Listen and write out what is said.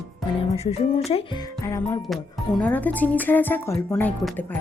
মানে আমার শ্বশুরমশাই আর আমার বর, ওনারা তো চিনি ছাড়া চা কল্পনাই করতে পারে।